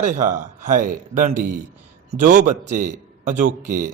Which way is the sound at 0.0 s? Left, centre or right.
Right.